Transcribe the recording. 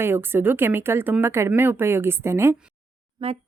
ಉಪಯೋಗಿಸೋದು, chemical ತುಂಬ ಕಡಿಮೆ ಉಪಯೋಗಿಸ್ತೇನೆ. ಮತ್ತು.